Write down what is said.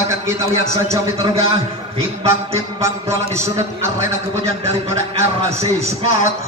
Akan kita lihat saja Mitra, timbang-timbang bola di sudut arena kemudian daripada RC Sport.